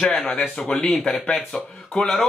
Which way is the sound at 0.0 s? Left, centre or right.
Centre.